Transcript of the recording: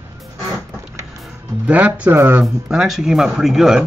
That actually came out pretty good.